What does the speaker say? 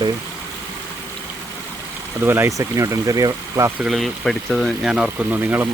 അതുപോലെ Isaac Newton ചെറിയ ക്ലാസ്സുകളിൽ പഠിച്ചത് ഞാൻ ഓർക്കുന്നു, നിങ്ങളും.